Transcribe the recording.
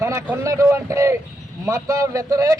తనకున్నటువంటి మత వ్యతిరేక.